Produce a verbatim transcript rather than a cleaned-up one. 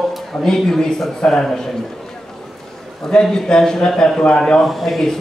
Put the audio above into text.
A népművészet szerelmesei. Az együttes repertoárja egész.